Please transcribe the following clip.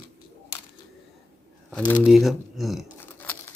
อันยังดีครับนี่